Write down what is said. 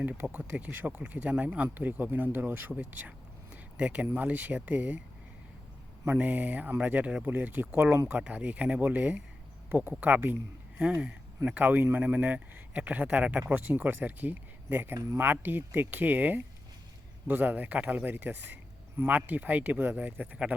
পক্ষ থেকে সকলকে জানাই আন্তরিক অভিনন্দন ও শুভেচ্ছা। দেখেন মালয়েশিয়াতে মানে আমরা যেটা বলি আর কি কলম কাটার, এখানে বলে পোকো কাবিন, হ্যাঁ মানে কাউইন মানে মানে একটার সাথে আর একটা ক্রসিং করছে আর কি। দেখেন মাটিতে খেয়ে বোঝা যায় কাঁঠাল বাড়িতেছে, মাটি ফাইটে বোঝা যায় কাঁঠাল।